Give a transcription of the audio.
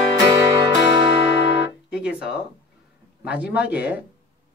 여기에서 마지막에.